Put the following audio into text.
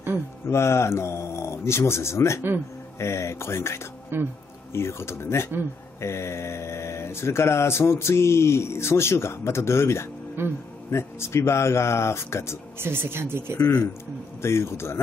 は、西本先生のね、講演会ということでね、それからその次、その週か、また土曜日だ。ね、スピバーが復活。久々キャンディー系。うん、ということだな。